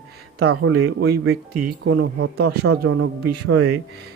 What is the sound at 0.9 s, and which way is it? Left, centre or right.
Speech, right.